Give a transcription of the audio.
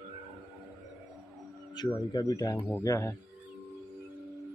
चुआई का भी टाइम हो गया है।